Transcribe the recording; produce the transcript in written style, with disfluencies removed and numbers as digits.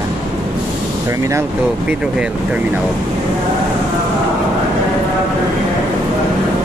Terminal to Pedro Gil Terminal.